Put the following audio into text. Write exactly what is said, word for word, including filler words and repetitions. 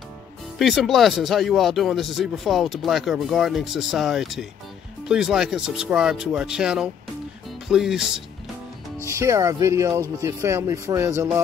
Peace and blessings. How you all doing? This is Zebra Fall with the Black Urban Gardening Society. Please like and subscribe to our channel. Please share our videos with your family, friends, and loved